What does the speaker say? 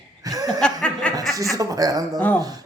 씻어봐야 한다. 어.